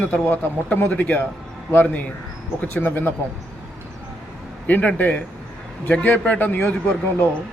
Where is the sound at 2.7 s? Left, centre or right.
Left.